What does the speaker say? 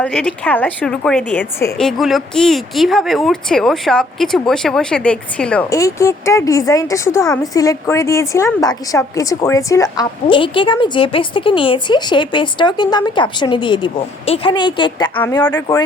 Already খেলা শুরু করে দিয়েছে। এগুলো কি, কিভাবে উঠছে, ও সব কিছু বসে বসে দেখছিল। এই কেকটার ডিজাইনটা শুধু আমি সিলেক্ট করে দিয়েছিলাম, বাকি সব কিছু করেছিল আপু। এই কেক আমি যে পেজ থেকে নিয়েছি সেই পেজটাও কিন্তু আমি ক্যাপশনে দিয়ে দিব। এখানে এই কেকটা আমি অর্ডার করে।